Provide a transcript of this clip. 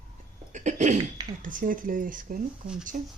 అటు చేతిలో వేసుకొని కొంచెం.